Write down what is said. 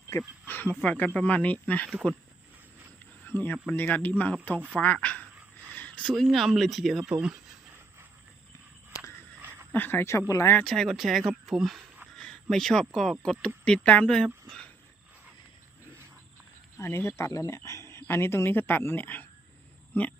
เก็บมาฝากกันประมาณนี้นะทุกคน นี่ครับบรรยากาศดีมากครับท้องฟ้า สวยงามเลยทีเดียวครับผม อ่ะใครชอบกดไลค์ใช่กดแชร์ครับผม ไม่ชอบก็กดติดตามด้วยครับ อันนี้ก็ตัดแล้วเนี่ย อันนี้ตรงนี้ก็ตัดนะเนี่ย เนี่ย